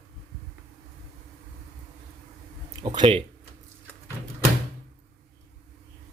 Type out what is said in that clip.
โอเค